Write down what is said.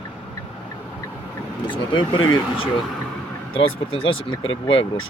З метою перевірки, чи транспортний засіб не перебуває в розшуку.